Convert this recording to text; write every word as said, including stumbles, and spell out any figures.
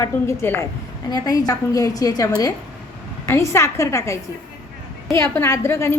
वाटून घेतलेला आहे आणि आता ही टाकून घ्यायची याच्यामध्ये आणि साखर टाकायची. हे आपण अद्रक आणि.